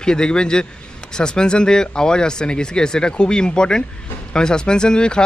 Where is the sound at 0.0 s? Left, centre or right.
Centre.